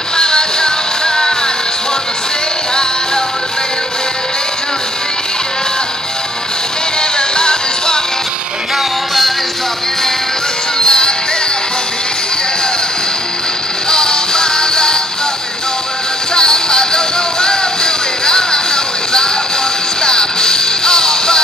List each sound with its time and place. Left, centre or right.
0.2 s music: left
7.0 s music: left
10.8 s music: left
13.8 s music: left
16.3 s music: left
20.0 s music: left